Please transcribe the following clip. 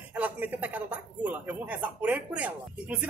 Ela cometeu o pecado da gula. Eu vou rezar por ele e por ela. Inclusive,